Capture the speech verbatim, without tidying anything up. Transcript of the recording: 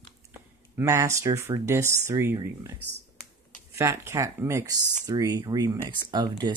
Master for Disc three Remix. Fat Cat Mix three Remix of Disc.